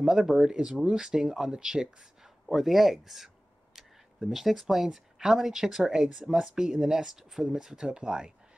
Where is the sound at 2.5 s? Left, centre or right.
Centre.